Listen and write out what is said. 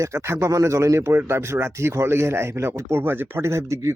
থাকবা মানে জ্বলনি পৰে। তাৰপিছত ৰাতি ঘৰলৈ আহিলে, আহি পেলাই প্ৰভু, আজি 45 ডিগ্ৰী।